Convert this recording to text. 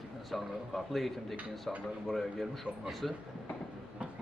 İnsanların, farklı eğitimdeki insanların buraya gelmiş olması.